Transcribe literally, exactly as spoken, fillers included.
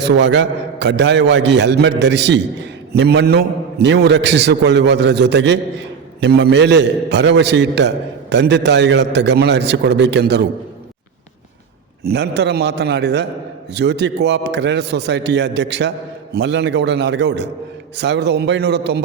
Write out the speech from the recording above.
ಚಲಾಯಿಸುವಾಗ ಕಡ್ಡಾಯವಾಗಿ ಹೆಲ್ಮೆಟ್ ಧರಿಸಿ ನಿಮ್ಮನ್ನು ನೀವು ರಕ್ಷಿಸಿಕೊಳ್ಳುವುದರ ಜೊತೆಗೆ ನಿಮ್ಮ ಮೇಲೆ ಭರವಸೆ ಇಟ್ಟ ತಂದೆ ತಾಯಿಗಳತ್ತ ಗಮನ ಹರಿಸಿಕೊಡಬೇಕೆಂದರು. ನಂತರ ಮಾತನಾಡಿದ ಜ್ಯೋತಿ ಕೋಆಪ್ ಕ್ರೆಡಿಟ್ ಸೊಸೈಟಿಯ ಅಧ್ಯಕ್ಷ ಮಲ್ಲನಗೌಡ ನಾಡಗೌಡ್, ಸಾವಿರದ ಒಂಬೈನೂರ ತೊಂಬ.